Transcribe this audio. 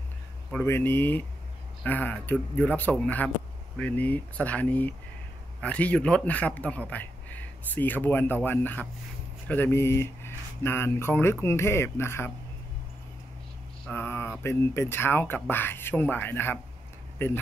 บริเวณนี้ จุดหยุดรับส่งนะครับบริเวณนี้สถานี ที่หยุดรถนะครับ ต้องขอไป 4 ขบวนต่อวันนะครับ ก็จะมี นานคลองลึกกรุงเทพนะครับ เป็นเช้ากับบ่ายช่วงบ่ายนะครับ เป็น